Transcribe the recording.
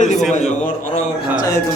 ওরা খাঁচা একদম।